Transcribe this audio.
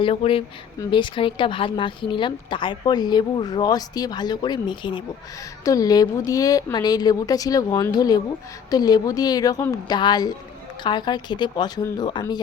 ভালো করে বেশ খানিকটা ভাত মাখিয়ে নিলাম, তারপর লেবুর রস দিয়ে ভালো করে মেখে নেব। তো লেবু দিয়ে, মানে লেবুটা ছিল গন্ধ লেবু, তো লেবু দিয়ে এরকম ডাল কার কার খেতে পছন্দ আমি।